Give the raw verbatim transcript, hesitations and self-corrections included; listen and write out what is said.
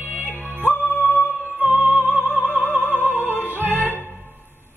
Поможе.